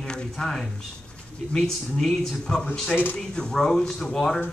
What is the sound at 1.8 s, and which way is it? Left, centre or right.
A man's voice, centre.